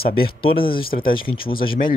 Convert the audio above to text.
Saber todas as estratégias que a gente usa, as melhores.